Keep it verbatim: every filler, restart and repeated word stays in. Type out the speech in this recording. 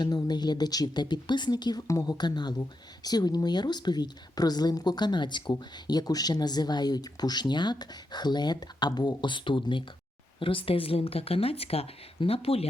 Шановних глядачів та підписників мого каналу. Сьогодні моя розповідь про злинку канадську, яку ще називають пушняк, хлет або остудник. Росте злинка канадська на полях.